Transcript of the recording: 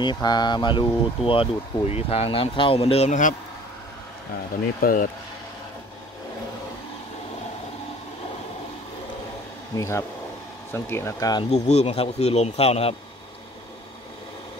นี้พามาดูตัวดูดปุ๋ยทางน้ำเข้าเหมือนเดิมนะครับ ตอนนี้เปิด นี่ครับ สังเกตอาการวูบๆนะครับ ก็คือลมเข้านะครับ